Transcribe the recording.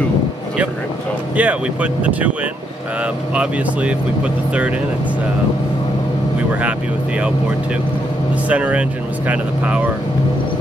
Yep. Right? So. Yeah, we put the two in. Obviously, if we put the third in, it's we were happy with the outboard too. The center engine was kind of the power.